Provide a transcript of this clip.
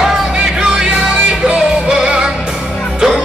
Ik wil jou niet over. Toch.